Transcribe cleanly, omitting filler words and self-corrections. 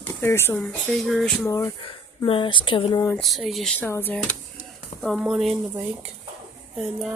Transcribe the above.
There's some figures, more mask, Kevin Owens, AJ Styles there, Money in the Bank, and.